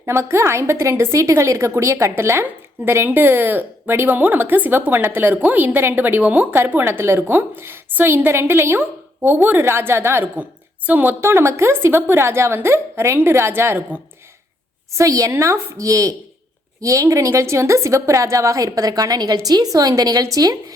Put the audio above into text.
நமக்கு 52 சீட்டுகள் இருக்கக்கூடிய கட்டில் இந்த ரெண்டு வடிவமும் நமக்கு சிவப்பு வண்ணத்தில் இருக்கும், இந்த ரெண்டு வடிவமும் கருப்பு வண்ணத்தில் இருக்கும். ஸோ இந்த ரெண்டுலேயும் ஒவ்வொரு ராஜா தான் இருக்கும். ஸோ மொத்தம் நமக்கு சிவப்பு ராஜா வந்து ரெண்டு ராஜா இருக்கும். So N of ஏ, ஏங்கிற நிகழ்ச்சி வந்து சிவப்பு ராஜாவாக இருப்பதற்கான நிகழ்ச்சி. ஸோ இந்த நிகழ்ச்சியின்